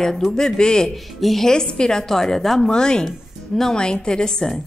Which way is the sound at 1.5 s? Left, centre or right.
Left.